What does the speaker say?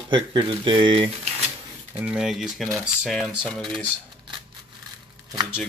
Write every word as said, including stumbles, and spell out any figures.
Picker today, and Maggie's gonna sand some of these little jig.